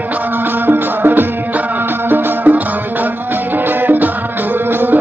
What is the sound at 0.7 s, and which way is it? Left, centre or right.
Music, right.